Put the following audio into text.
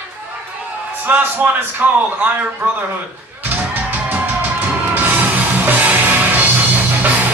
This last one is called Iron Brotherhood.